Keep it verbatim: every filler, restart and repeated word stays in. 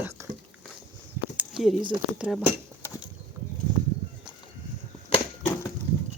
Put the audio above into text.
Так. І різати треба.